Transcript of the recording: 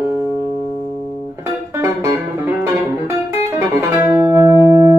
(no speech)